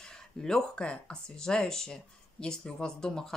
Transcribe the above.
Легкая, освежающая. Если у вас дома